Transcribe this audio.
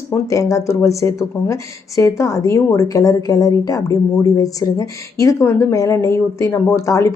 Spoon தேங்காய் துருவல் சேர்த்துக்கோங்க. சேர்த்து அதையும் ஒரு கிளறு கிளறிட்டு அப்படியே மூடி வச்சுருங்க. இதுக்கு வந்து மேலே நெய் ஊற்றி நம்ம ஒரு தாளிப்பு.